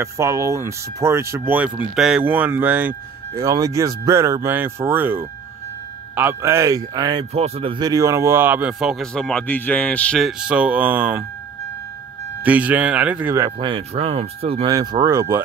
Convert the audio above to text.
Follow and supported your boy from day one, man. It only gets better, man, for real. Hey, I ain't posted a video in a while. I've been focused on my DJing shit. So, DJing, I need to get back playing drums too, man, for real. But